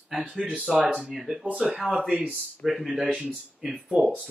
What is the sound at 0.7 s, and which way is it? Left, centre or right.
Speech, centre.